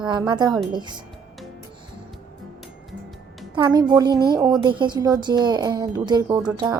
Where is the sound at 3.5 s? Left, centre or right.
Centre.